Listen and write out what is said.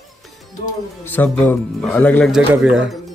सब अलग अलग जगह पे है।